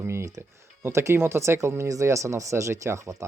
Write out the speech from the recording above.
Розумієте. Ну, такий мотоцикл, мені здається, на все життя хватає.